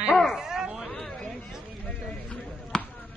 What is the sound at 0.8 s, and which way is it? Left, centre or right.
Chatter, centre.